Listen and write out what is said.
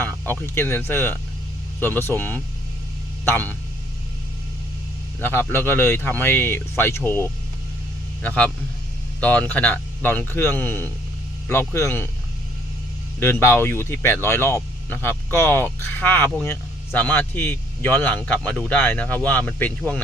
ออกซิเจนเซนเซอร์ ส่วนผสม ต่ำ นะครับ แล้วก็เลยทำให้ไฟโชว์ นะครับ ตอนขณะตอนเครื่อง รอบเครื่อง เดินเบาอยู่ที่ 800 รอบนะครับ ก็ค่าพวกนี้สามารถที่ย้อนหลังกลับมาดูได้นะครับ ว่ามันเป็นช่วงไหน